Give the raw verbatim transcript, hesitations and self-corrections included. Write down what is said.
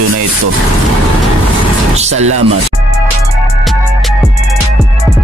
Na ito. Salamat.